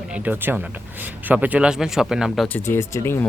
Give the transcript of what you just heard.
এটা হচ্ছে ওনাটা। শপে চলে আসবেন, শপের নামটা হচ্ছে জেএস ট্রেডিং।